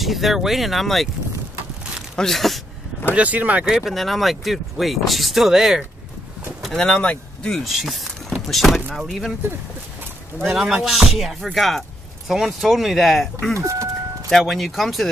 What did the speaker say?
She's there waiting. I'm like, I'm just eating my grape, and then I'm like, dude, wait, she's still there. And then I'm like, dude, was she like not leaving? And then I'm like, shit, I forgot. Someone's told me that that when you come to the